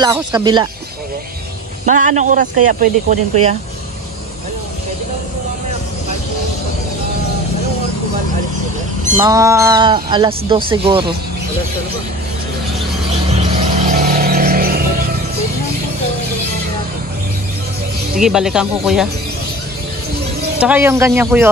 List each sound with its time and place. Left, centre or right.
0.0 s speech: centre
1.9 s speech: right
9.2 s speech: centre
13.4 s music: centre
18.2 s speech: centre
20.5 s speech: centre